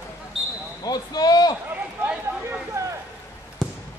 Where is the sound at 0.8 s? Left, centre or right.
Left.